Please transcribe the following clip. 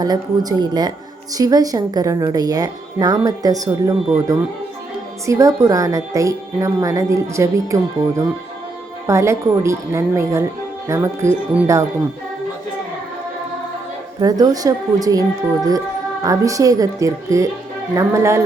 பூஜையில் சிவசங்கரனுடைய நாமத்தை சொல்லும் போதும் சிவபுராணத்தை நம் மனதில் ஜபிக்கும் போதும் பல கோடி நன்மைகள் நமக்கு உண்டாகும். பிரதோஷ பூஜையின் போது அபிஷேகத்திற்கு நம்மளால்.